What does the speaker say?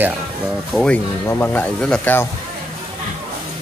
Và cấu hình nó mang lại rất là cao.